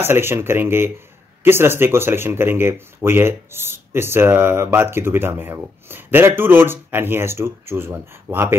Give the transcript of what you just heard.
Selection करेंगे, किस रास्ते को सिलेक्शन करेंगे, वो ये इस बात की दुविधा में है वो। There are two roads and he has to choose one. वहां पे।